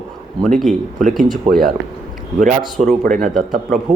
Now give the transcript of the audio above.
మునిగి పులకించిపోయారు. విరాట్ స్వరూపుడైన దత్తప్రభు.